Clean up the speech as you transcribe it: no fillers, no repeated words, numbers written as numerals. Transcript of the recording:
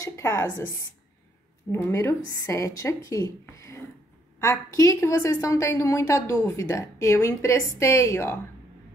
Casas. Número 7 aqui. Aqui que vocês estão tendo muita dúvida, eu emprestei, ó.